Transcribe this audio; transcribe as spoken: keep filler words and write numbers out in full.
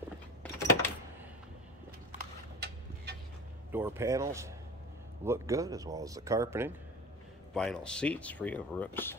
Door panels look good, as well as the carpeting. Vinyl seats free of rips,